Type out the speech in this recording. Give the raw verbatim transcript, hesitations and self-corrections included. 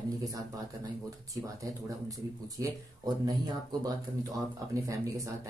Family के साथ बात करना ही बहुत अच्छी बात है, थोड़ा उनसे भी पूछिए। और नहीं आपको बात करनी तो आप अपने फैमिली के साथ।